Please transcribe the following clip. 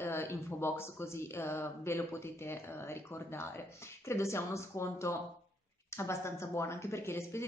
info box, così ve lo potete ricordare. Credo sia uno sconto abbastanza buono, anche perché le spese